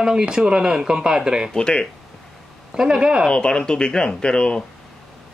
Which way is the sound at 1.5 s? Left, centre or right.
Centre.